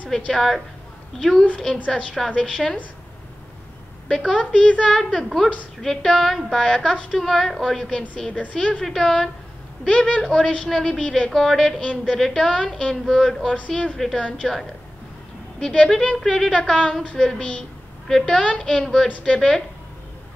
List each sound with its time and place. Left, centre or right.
0.3 s a woman's voice: centre
1.9 s a woman's voice: centre
4.1 s a woman's voice: centre
8.8 s a woman's voice: centre
9.8 s a woman's voice: centre
13.5 s speech: centre
13.9 s a woman's voice: centre